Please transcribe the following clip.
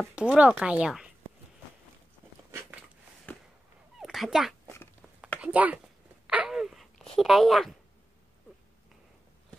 물어가요. 가자. 가자. 아, 싫어요.